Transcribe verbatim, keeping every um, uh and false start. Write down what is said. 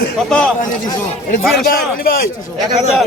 কত? এক হাজার।